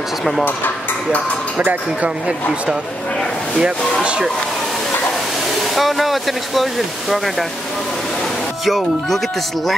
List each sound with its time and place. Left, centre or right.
0.2 s speech: centre
1.6 s speech: right
2.0 s speech: right
4.0 s a sound: right
5.8 s speech: centre
8.6 s speech: centre